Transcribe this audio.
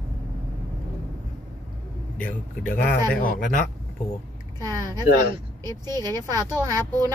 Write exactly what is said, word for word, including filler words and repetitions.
เดี๋ยวเดี๋ยวก็ได้ออกแล้วเนาะปู่ ค่ะก็ จ้ะ เอฟซีก็จะฝากโทรหาปู่